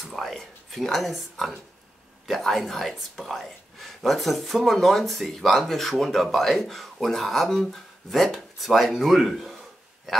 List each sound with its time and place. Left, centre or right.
0.0 s speech: centre